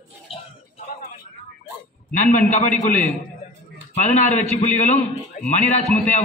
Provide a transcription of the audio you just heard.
நண்பன் கபடி குழு 16 வெற்றி புள்ளிகளும் மணிராஜ் முத்தையா.